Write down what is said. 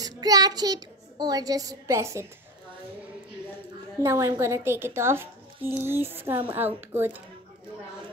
Scratch it or just press it. Now I'm gonna take it off. Please come out good.